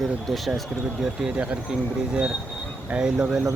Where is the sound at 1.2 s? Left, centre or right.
Centre.